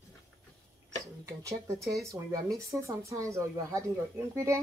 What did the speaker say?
So you can check the taste when you are mixing sometimes, or you are adding your ingredients.